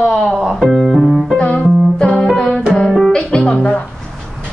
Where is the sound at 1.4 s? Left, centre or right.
Left.